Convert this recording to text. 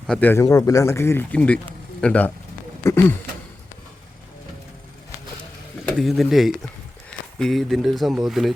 അത്യാവശ്യം കുഴപ്പമില്ലാണ്ടൊക്കെ ഇരിക്കുന്നുണ്ട് കേട്ടാ. ഇതിന്റെ ഒരു സംഭവത്തിന്.